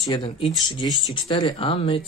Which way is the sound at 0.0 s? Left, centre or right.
Left.